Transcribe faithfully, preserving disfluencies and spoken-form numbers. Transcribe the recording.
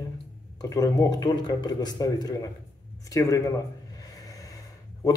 которое мог только предоставить рынок в те времена. Вот.